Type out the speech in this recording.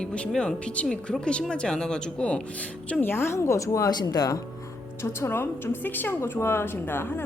입으시면 비침이 그렇게 심하지 않아가지고 좀 야한 거 좋아하신다, 저처럼 좀 섹시한 거 좋아하신다 하는.